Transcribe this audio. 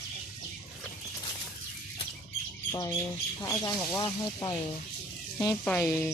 ปล่อยพระอาจารย์บอกว่าให้ปล่อย